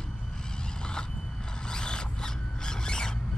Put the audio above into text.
(no speech)